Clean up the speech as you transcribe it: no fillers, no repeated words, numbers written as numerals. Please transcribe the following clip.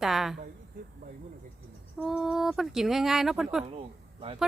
ตา ใบอีทึบใบมันก็กิน โอ้เพิ่นกินง่ายๆเนาะเพิ่น ออกลูกหลาย